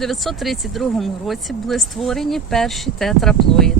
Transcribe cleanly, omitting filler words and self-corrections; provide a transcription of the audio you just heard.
1932 році були створені перші тетраплоїди.